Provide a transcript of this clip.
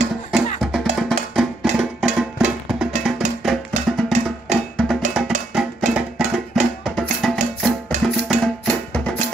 (no speech)